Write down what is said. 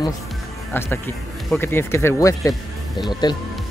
Hasta aquí, porque tienes que ser huésped del hotel.